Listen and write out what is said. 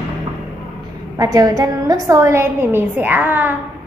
Và chờ cho nước sôi lên thì mình sẽ.